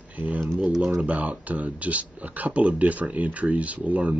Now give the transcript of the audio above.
And we'll learn about just a couple of different entries. We'll learn